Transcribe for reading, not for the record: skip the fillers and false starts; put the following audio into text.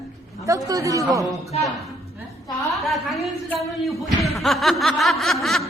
떡도 드리고. 자, 강현수 장로님 보세요.